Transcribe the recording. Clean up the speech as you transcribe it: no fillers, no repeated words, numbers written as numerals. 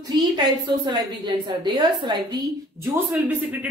Three types of salivary glands are there. Salivary juice will be secreted.